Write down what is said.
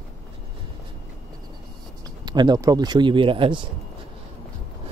And they'll probably show you where it is.